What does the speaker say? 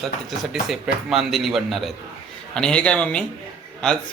तर त्याच्यासाठी सेपरेट मांदेली बनणार आहेत. आणि हे काय मम्मी आज?